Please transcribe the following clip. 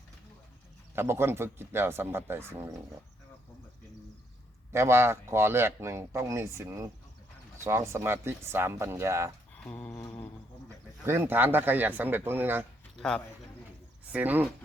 ถ้าบางคนฝึกจิตแล้วสัมผัสได้สิ่งหนึ่งครับ แต่ว่าข้อแรกหนึ่งต้องมีศีล สองสมาธิสามปัญญา อืม พื้นฐานถ้าใครอยากสำเร็จตรงนี้นะ ครับ ศีล